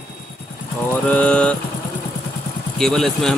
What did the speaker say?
और केबल इसमें हम।